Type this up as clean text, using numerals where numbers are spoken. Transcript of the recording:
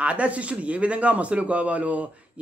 ఆదర్శ శిష్యుడు ఏ విధంగా మసులుకోవాలో,